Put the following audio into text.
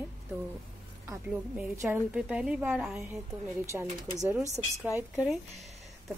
तो आप लोग मेरे चैनल पे पहली बार आए हैं तो मेरे चैनल को ज़रूर सब्सक्राइब करें। तो।